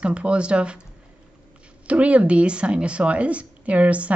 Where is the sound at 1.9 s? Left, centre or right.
Right.